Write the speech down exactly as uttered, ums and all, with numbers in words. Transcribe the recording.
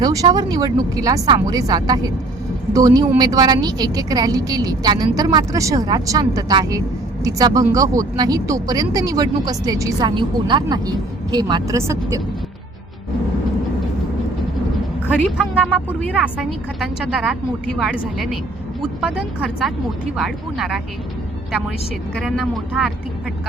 भरवशावर निवडणुकीला सामोरे जात आहेत. दोन्ही उमेदवारांनी एक एक रॅली केली, त्यानंतर मात्र शहरात शांतता आहे. तिचा भंग होत नाही तोपर्यंत निवडणूक असल्याची जाणीव होणार नाही, हे मात्र सत्य. खरीप हंगामापूर्वी रासायनिक खतांच्या दरात मोठी वाढ झाल्याने उत्पादन खर्चात मोठी वाढ होणार आहे. त्यामुळे शेतकऱ्यांना मोठा आर्थिक फटका.